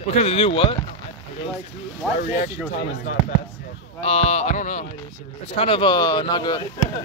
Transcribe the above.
What can they do? What? My reaction time is not fast enough. I don't know. It's kind of not good.